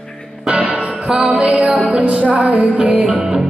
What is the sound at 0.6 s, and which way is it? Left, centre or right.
Music, right.